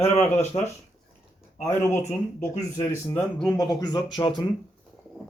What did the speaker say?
Merhaba arkadaşlar. iRobot'un 900 serisinden Roomba 966'nın.